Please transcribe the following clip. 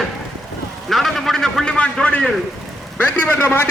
நடந்து முடிந்த புள்ளிமான் ஜோடியில் வெற்றி பெற்ற மாட்டி.